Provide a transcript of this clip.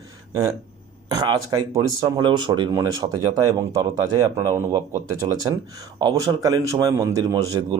আজ কায়িক পরিশ্রম হলেও শরীর মনে সতেজতা এবং তরতাজাই আপনারা অনুভব করতে চলেছেন। অবসরকালীন সময় মন্দির মসজিদগুলো।